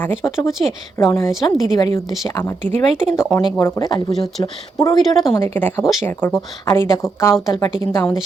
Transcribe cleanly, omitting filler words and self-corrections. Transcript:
লাগেজপত্র গুছিয়ে রওনা হয়েছিলাম দিদি বাড়ির উদ্দেশ্যে। আমার দিদির বাড়িতে কিন্তু অনেক বড় করে কালী পুজো হচ্ছিল। পুরো ভিডিওটা তোমাদেরকে দেখাবো, শেয়ার করবো। আর এই দেখো কাউতাল পাটি কিন্তু আমাদের।